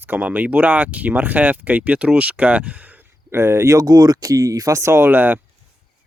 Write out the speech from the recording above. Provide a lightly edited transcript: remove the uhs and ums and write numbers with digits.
Mamy i buraki, i marchewkę, i pietruszkę, i ogórki, i fasole.